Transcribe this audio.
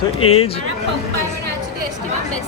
તો એ જ. મારા પપ્પાએ મને આજ સુધી એસટીમાં.